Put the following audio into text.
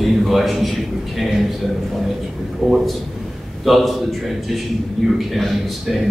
In relationship with CAMS and the financial reports? Does the transition to the new accounting standard